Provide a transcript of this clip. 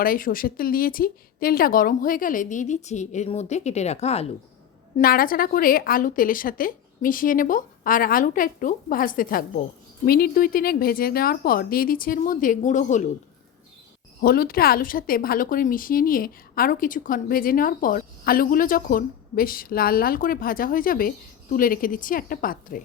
কড়াই সর্ষের তেল দিয়েছি। তেলটা গরম হয়ে গেলে দিয়ে দিচ্ছি এর মধ্যে কেটে রাখা আলু। নাড়াচাড়া করে আলু তেলের সাথে মিশিয়ে নেব আর আলুটা একটু ভাজতে থাকবো। মিনিট 2-3 ভেজে নেওয়ার পর দিয়ে দিচ্ছি এর মধ্যে গুঁড়ো হলুদ। হলুদটা আলুর সাথে ভালো করে মিশিয়ে নিয়ে আরও কিছুক্ষণ ভেজে নেওয়ার পর আলুগুলো যখন বেশ লাল লাল করে ভাজা হয়ে যাবে তুলে রেখে দিচ্ছি একটা পাত্রে।